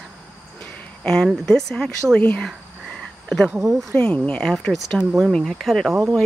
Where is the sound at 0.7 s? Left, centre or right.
Centre.